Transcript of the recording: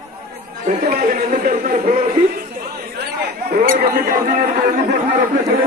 ఎందుకు కడుతున్నారు పిల్లలకి? పిల్లలకి ఎందుకు కడుతున్నారు? ఎందుకు కడుతున్నారు?